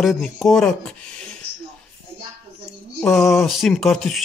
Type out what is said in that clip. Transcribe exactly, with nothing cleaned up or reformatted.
Naredni korak, SIM karticu.